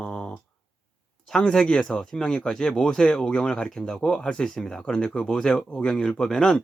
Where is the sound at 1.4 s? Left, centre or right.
Centre.